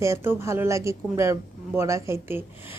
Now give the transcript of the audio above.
এত ভালো লাগে কুমড়ার বড়া খাইতে।